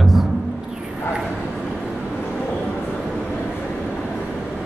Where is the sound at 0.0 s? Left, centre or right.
Centre.